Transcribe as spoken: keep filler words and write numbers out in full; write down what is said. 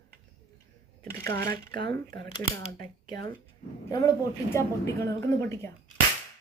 ഇത് കറക്കാം, കറക്കിട്ട് അടയ്ക്കാം. നമ്മൾ പൊട്ടിച്ചാൽ പൊട്ടിക്കണം. നമുക്കൊന്ന് പൊട്ടിക്കാം.